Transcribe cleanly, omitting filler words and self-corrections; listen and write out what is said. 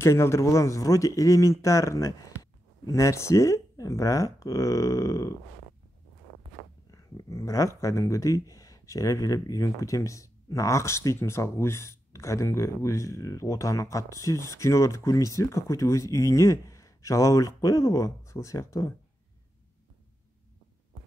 Айналдырып аламыз. Вроде элементарный нәрсе, бірақ кәдімгідей жайлап жайлап үйреніп кетеміз. Мына АҚШ дейді, мысалы, өз кәдімгі өз отанын қатты сүйеді. Сіз киноларды көрмейсіз бе? Какой-то өз үйіне жалау іліп қояды ғой, сол сияқты ғой.